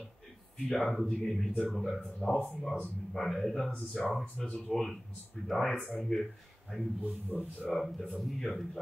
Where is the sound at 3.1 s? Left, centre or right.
Centre.